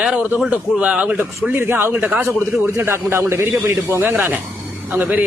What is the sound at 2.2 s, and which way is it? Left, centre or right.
A man's voice, right.